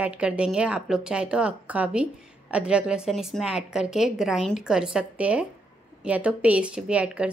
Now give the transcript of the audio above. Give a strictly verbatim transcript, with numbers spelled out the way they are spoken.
Add कर देंगे। आप लोग चाहे तो अक्खा भी अदरक लहसुन इसमें ऐड करके ग्राइंड कर सकते हैं, या तो पेस्ट भी ऐड कर।